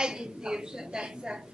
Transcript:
Együtt se tetszett.